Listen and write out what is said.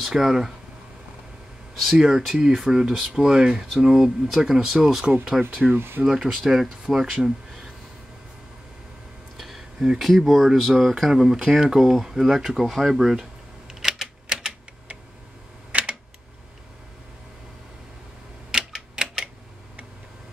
It's got a CRT for the display. It's an old, it's like an oscilloscope type tube, electrostatic deflection. And the keyboard is a kind of a mechanical electrical hybrid.